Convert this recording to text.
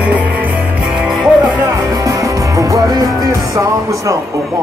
Hold up now. But what if this song was number one?